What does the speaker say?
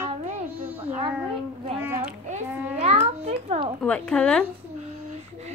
What color?